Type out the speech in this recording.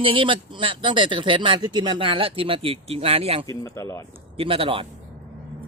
อย่างนี้มานะตั้งแต่เกษียณมาคือกินมานานแล้วกินมากี่กินนานนี่ยัง กินมาตลอด กินมาตลอด